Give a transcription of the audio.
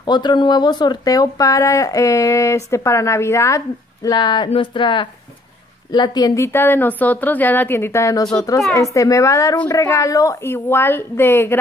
Otro nuevo sorteo para Navidad. La tiendita de nosotros, ya la tiendita de nosotros, me va a dar un regalo igual de